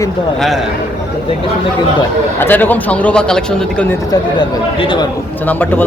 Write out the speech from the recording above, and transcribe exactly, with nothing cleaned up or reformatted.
কিনতে হয়। হ্যাঁ। আচ্ছা, দেখে শুনে কিনতে হয়। আচ্ছা, এরকম সংগ্রহ বা কালেকশন যদি কেউ নিতে চায়, দিতে পারবেন? দিতে পারবো। আচ্ছা, নাম্বারটা।